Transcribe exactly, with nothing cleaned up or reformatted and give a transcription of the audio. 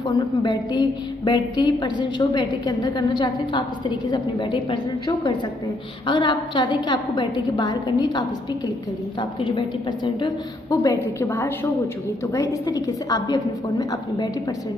Phone में अपनी battery battery percent show battery के अंदर करना चाहते हैं तो आप इस तरीके से अपनी battery percent show कर सकते हैं। अगर आप चाहते हैं कि आपको बैटरी के बाहर करनी है तो आप इस पर क्लिक करिए, तो आपकी जो बैटरी परसेंट है वो बैटरी के बाहर शो हो चुकी है। तो गाइस इस तरीके से आप भी अपने फ़ोन में अपनी बैटरी परसेंट।